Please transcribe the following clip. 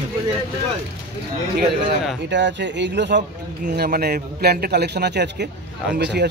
ঠিক আছে, এটা আছে, এইগুলো সব মানে প্ল্যান্টের কালেকশন আছে আজকে কম বেশি আছে।